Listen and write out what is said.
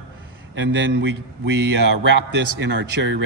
And then we wrap this in our cherry red.